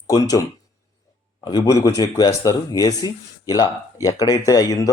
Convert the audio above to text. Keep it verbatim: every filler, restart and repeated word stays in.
కొంచెం విభూది కొంచెం ఎక్కువ వేస్తారు. వేసి ఇలా ఎక్కడైతే అయ్యిందో.